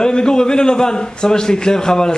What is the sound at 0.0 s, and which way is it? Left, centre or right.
A man's voice, centre.